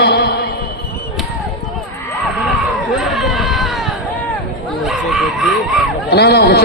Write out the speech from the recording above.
అలా.